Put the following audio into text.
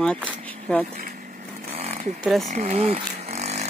Mato chato que cresce muito.